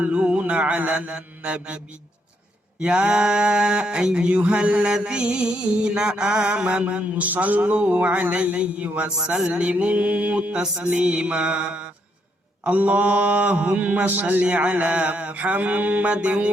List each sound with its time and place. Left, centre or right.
0.0 s mantra: centre
2.8 s a sound: centre
9.2 s mantra: centre